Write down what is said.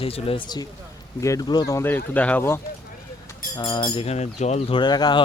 চলে এসেছি। গেটগুলো তোমাদের একটু দেখাবো, যেখানে জল ধরে রাখা।